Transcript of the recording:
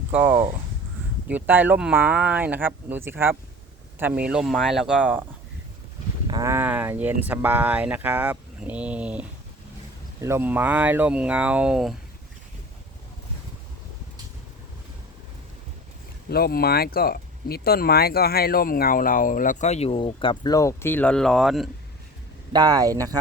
ก็ อยู่ใต้ร่มไม้นะครับ ดูสิครับ ถ้ามีร่มไม้แล้วก็ เย็นสบายนะครับ นี่ ร่มไม้ร่มเงา ร่มไม้ก็มีต้นไม้ก็ให้ร่มเงาเรา แล้วก็อยู่กับโลกที่ร้อนๆ ได้นะครับ